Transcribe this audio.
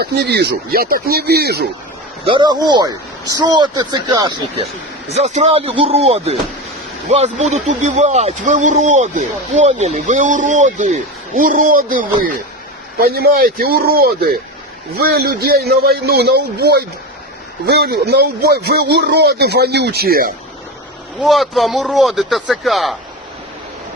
Не вижу, я так не вижу. Дорогой, что ТЦКшники? Засрали, уроды. Вас будут убивать, вы уроды. Поняли? Вы уроды. Уроды вы. Понимаете, уроды. Вы людей на войну, на убой. Вы на убой, вы уроды вонючие. Вот вам уроды ТЦК.